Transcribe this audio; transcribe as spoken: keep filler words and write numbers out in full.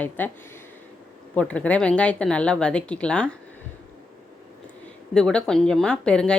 போட்டிருக்கிறேன். வெங்காயத்தை நல்லா வதக்கிக்கலாம். இது கூட கொஞ்சமாக பெருங்காய.